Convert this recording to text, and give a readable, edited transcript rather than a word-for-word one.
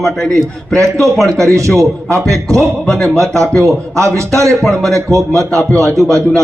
માટેની પ્રયત્નો પણ કરીશું. આપે ખૂબ મને મત આપ્યો, આ વિસ્તારે પણ મને ખૂબ મત આપ્યો, આજુબાજુના.